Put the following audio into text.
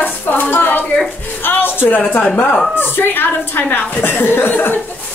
Falling back here. Oh. Straight out of timeout. Straight out of timeout, it says.